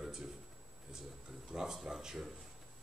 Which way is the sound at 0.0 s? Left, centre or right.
Centre.